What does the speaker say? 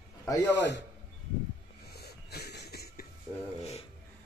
Ayo, Bang.